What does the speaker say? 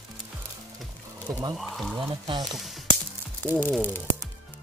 สุกมั้ง ถึงเนื้อนะ น่าสุก โอ้